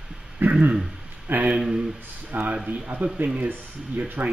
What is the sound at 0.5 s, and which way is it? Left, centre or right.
Speech, right.